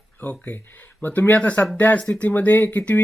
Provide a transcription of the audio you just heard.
Okay. मग तुम्ही आता सध्या स्थितीमध्ये कितवी?